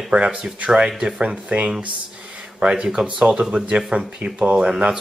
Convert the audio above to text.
Perhaps you've tried different things, right? You consulted with different people, and that's